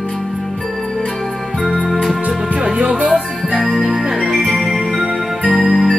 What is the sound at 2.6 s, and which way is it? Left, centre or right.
Music, right.